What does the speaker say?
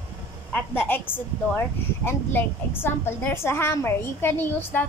At the exit door. And like example, there's a hammer. You can use that.